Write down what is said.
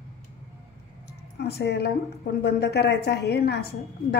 असं याला आपण बंद करायचं आहे ना, असं.